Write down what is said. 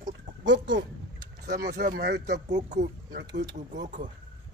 Gogo. Sama sama haita koko na kuku koko.